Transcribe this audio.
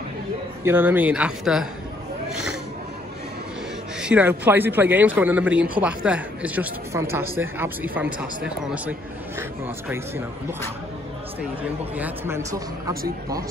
You know what I mean? After, you know, players who play games going in the Marine pub after is just fantastic. Absolutely fantastic, honestly. Oh, it's great, you know, look at that stadium, but yeah, it's mental. Absolute boss.